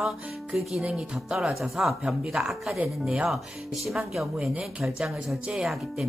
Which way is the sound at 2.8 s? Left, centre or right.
Right.